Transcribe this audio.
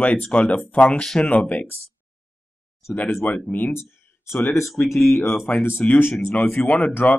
Why it's called a function of x. So that is what it means. So let us quickly find the solutions. Now, if you want to draw